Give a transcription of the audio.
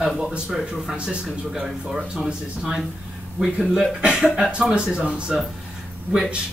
What the spiritual Franciscans were going for at Thomas's time, we can look at Thomas's answer, which